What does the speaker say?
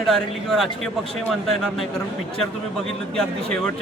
Directly किंवा राजकीय पक्षही म्हणता येणार नाही, कारण पिक्चर तुम्ही बघितलं की अगदी शेवटच्या.